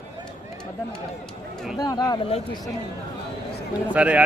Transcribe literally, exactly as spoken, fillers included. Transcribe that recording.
మధ్యాహ్నం మధ్యాహ్నం రా, లైక్ ఇస్తాను. సరే.